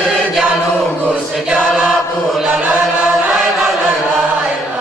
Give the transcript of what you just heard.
De-a lungul și de-a latul, la la la la la la la.